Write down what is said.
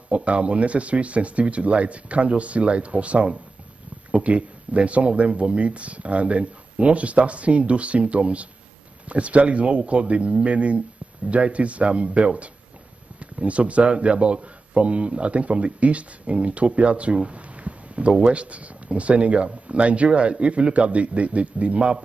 unnecessary sensitivity to light, can't just see light or sound. Okay, then some of them vomit, and then once you start seeing those symptoms, especially in what we call the meningitis belt. In sub-Saharan, they're about from, I think, from the east in Ethiopia to the west in Senegal. Nigeria, if you look at the map.